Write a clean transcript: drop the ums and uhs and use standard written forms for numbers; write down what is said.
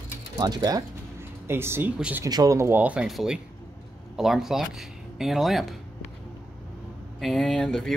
Laundry bag, AC, which is controlled on the wall, thankfully, alarm clock, and a lamp. And the view.